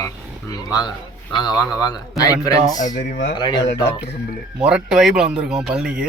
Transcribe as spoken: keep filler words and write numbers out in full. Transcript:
ம் வாங்க வாங்க வாங்க வாங்க. ஹாய் ஃப்ரெண்ட்ஸ், அது தெரியுமா? பழனி வந்துட்டோம். Doctor simple. மொரட்டு வைப்பில் வந்திருக்கோம் பழனிக்கு.